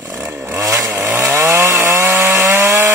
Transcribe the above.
(no speech)